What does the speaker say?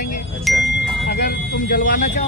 अच्छा। अगर तुम जलवाना चाहो।